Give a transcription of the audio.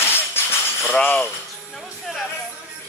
Браво. Много се радвам.